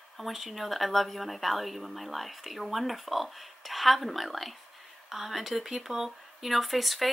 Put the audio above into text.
I want you to know that I love you and I value you in my life, that you're wonderful to have in my life. And to the people, you know, face to face.